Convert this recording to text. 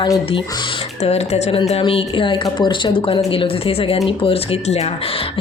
होती. तर त्याच्यानंतर आम्ही एका पर्सच्या दुकानात गेलो, तिथे सगळ्यांनी पर्स घेतल्या.